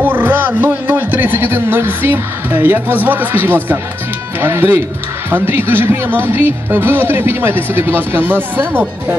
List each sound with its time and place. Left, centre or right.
0.0 s a man's voice: right